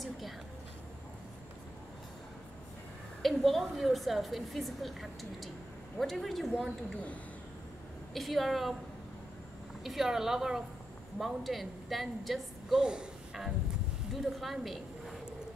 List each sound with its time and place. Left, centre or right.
3.2 s a woman's voice: centre
8.1 s a woman's voice: centre
9.8 s a woman's voice: centre